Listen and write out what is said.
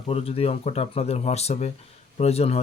তারপরে যদি অঙ্কটা আপনাদের হোয়াটসঅ্যাপে প্রয়োজন হয়।